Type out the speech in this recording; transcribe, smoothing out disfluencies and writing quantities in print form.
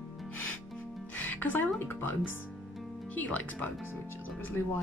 Because I like bugs. He likes bugs, which is obviously why